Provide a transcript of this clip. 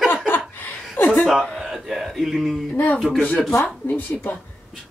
Sasa ilinitokezea tu. Mshipa, ni mshipa.